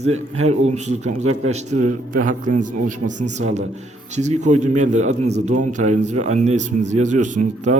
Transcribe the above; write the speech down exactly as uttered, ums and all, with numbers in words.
Her olumsuzluktan uzaklaştırır ve haklarınızın oluşmasını sağlar. Çizgi koyduğum yerlere adınızı, doğum tarihinizi ve anne isminizi yazıyorsunuz. Daha